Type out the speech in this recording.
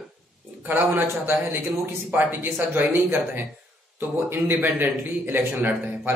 खड़ा होना चाहता है लेकिन वो किसी पार्टी के साथ ज्वाइन नहीं करता है, तो वो इंडिपेंडेंटली इलेक्शन लड़ता है।